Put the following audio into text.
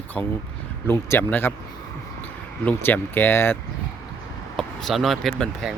ของลุงแจ่มนะครับ ลุงแจ่มแก สาวน้อยเพชรบันแพง